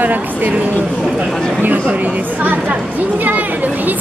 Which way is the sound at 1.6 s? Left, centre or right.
Right.